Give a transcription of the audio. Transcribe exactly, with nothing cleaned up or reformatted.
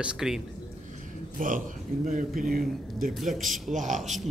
Screen. Well, in my opinion, the blacks lost.